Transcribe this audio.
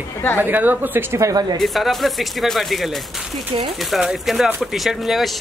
मैं दिखा दूँ आपको 65 वाली, ये सारा अपना 65 आर्टिकल है। ठीक है। ये सारा इसके अंदर आपको टी शर्ट मिल जाएगा,